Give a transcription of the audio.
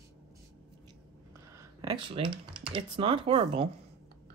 Actually, it's not horrible.